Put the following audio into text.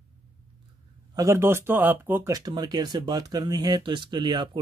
अगर दोस्तों आपको कस्टमर केयर से बात करनी है तो इसके लिए आपको